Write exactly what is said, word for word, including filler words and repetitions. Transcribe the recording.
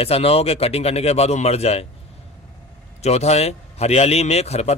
ऐसा ना हो कि कटिंग करने के बाद वो मर जाए। चौथा है, हरियाली में खरपत।